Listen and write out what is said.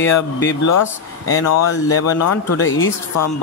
Byblos, and all Lebanon to the east, from